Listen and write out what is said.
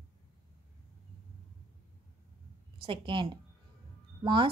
Second, mass.